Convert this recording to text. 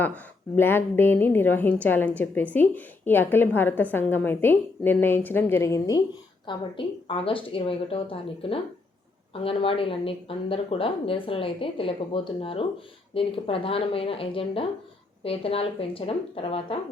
Black డేని నిర్వహించాలని చెప్పేసి ఈ అఖిల భారత సంఘం అయితే నిర్ణయించడం జరిగింది. కాబట్టి ఆగస్టు 21వ తారీఖున అంగన్వాడీలన్నీ అందరూ కూడా నిరసనలు అయితే తెలుపబోతున్నారు. దీనికి ప్రధానమైన ఎజెండా వేతనాలు పెంచడం, తర్వాత.